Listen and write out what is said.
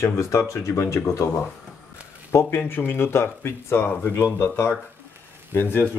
Wystarczyć i będzie gotowa. Po 5 minutach pizza wygląda tak, więc jest